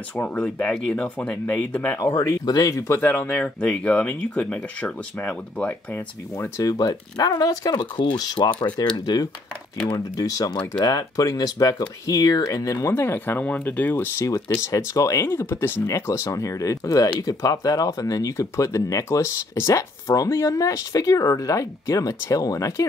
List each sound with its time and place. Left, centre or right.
0.2 s speech: centre
2.0 s speech: left
3.0 s speech: left
6.6 s speech: left
8.9 s speech: left
12.4 s speech: left
12.9 s speech: left
14.3 s speech: left